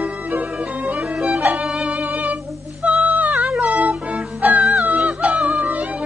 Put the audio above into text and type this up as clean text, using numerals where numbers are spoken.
花落花開。